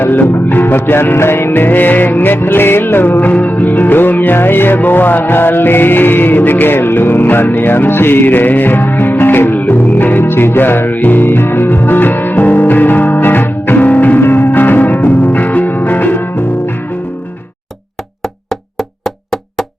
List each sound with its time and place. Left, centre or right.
0.0 s music: left
18.8 s wood block: centre